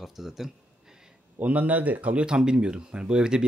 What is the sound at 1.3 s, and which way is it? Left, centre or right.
A man's voice, right.